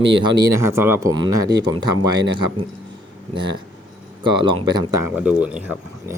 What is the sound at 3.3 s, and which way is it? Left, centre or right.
Speech, right.